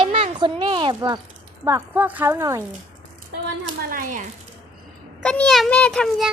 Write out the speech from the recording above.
มั่งคุณแม่บอกพวกเขาหน่อย ตะวันทำอะไรอ่ะ ก็เนี่ยแม่ทำยัง